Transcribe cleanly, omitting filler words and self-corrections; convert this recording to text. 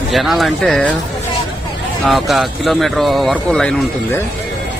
జనాలంటే ఒక కిలోమీటర్ వరకు లైన్ ఉంటుంది.